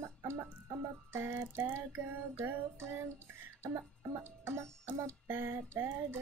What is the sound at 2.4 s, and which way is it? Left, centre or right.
Child singing, right.